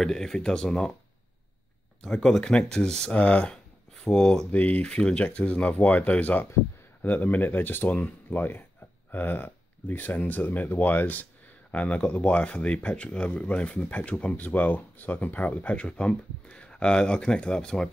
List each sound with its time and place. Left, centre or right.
0.0 s speech: centre
2.0 s speech: centre
3.9 s speech: centre
4.5 s speech: left